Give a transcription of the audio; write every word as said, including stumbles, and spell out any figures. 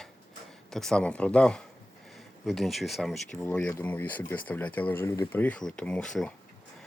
Так само продав. Від іншої самочки було, я думав, її собі оставляти, але вже люди приїхали, то мусив.